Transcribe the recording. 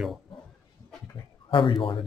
Okay. However you want to